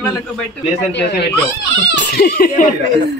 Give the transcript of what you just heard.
Place and place పెట్టావు.